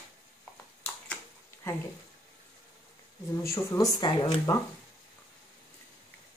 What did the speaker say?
هاي لازم نشوف النص تاع العلبة.